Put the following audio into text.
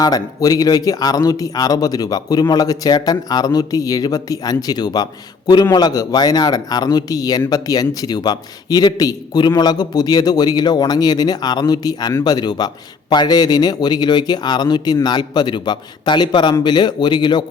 നാടൻ ഒരു കിലോയ്ക്ക് 660 രൂപ. കുരുമുളക് ചേട്ടൻ 675 രൂപ. കുരുമുളക് വയനാടൻ 685 രൂപ. ഇരട്ടി കുരുമുളക് പുതിയത് ഒരു കിലോ ഉണങ്ങിയതിന് 650 രൂപ. പഴയതിന് ഒരു കിലോയ്ക്ക് 640 രൂപ. തളിപ്പറമ്പിൽ ഒരു കിലോ.